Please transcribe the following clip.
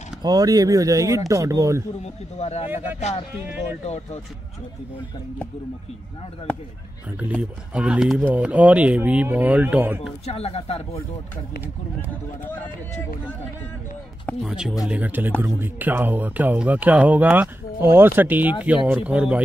और ये भी हो जाएगी डॉट बॉल। गुरुमुखी द्वारा लगातार 3 बॉल डॉट हो चुकी। चौथी बॉल करेंगे गुरुमुखी, round the wicket. अगली बॉल और ये भी बॉल डॉट। चार लगातार बॉल डॉट कर दी है गुरुमुखी द्वारा, काफी अच्छी बॉलिंग करते हुए। पांचवी बॉल लेकर चले गुरुमुखी, क्या होगा क्या होगा क्या होगा, और सटीक यॉर्कर भाई।